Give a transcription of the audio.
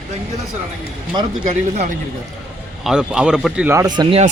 இங்கே தான் சார் அடங்கியிருக்காரு, மரத்துக்கு அடியில் தான் அடங்கியிருக்காரு. அவரை பற்றி லாட.